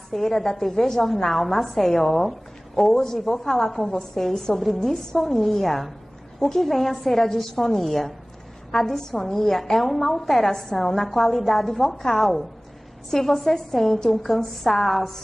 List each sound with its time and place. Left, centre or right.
0.1 s a woman's voice: centre
2.9 s a woman's voice: left
3.2 s a woman's voice: centre
6.4 s a woman's voice: centre
11.0 s a woman's voice: centre